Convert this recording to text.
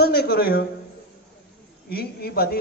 नहीं करो हो। ई बधी।